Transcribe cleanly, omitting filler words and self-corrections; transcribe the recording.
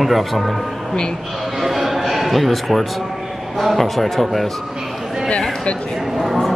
Drop something. Me. Look at this quartz. Oh, sorry, topaz. Yeah, how could you?